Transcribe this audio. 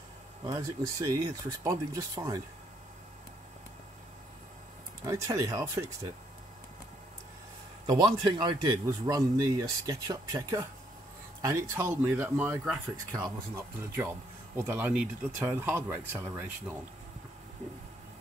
Well, as you can see, it's responding just fine. I tell you how I fixed it. The one thing I did was run the SketchUp checker, and it told me that my graphics card wasn't up to the job, or that I needed to turn hardware acceleration on.